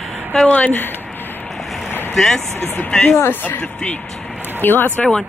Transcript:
I won. This is the face of defeat. You lost, I won.